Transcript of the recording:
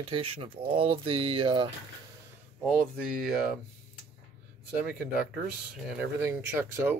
Orientation of all of the semiconductors, and everything checks out.